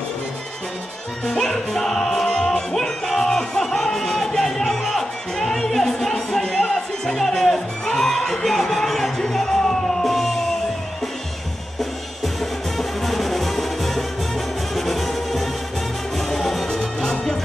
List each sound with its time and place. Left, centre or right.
1.2 s music: centre
7.2 s music: centre
12.4 s music: centre
16.6 s music: centre